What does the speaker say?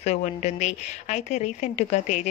ఉంటుంది. అయితే రీసెంట్గా తేజ.